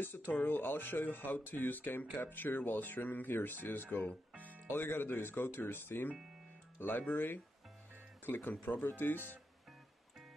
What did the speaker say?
This tutorial I'll show you how to use Game Capture while streaming your CSGO. All you gotta do is go to your Steam, Library, click on Properties.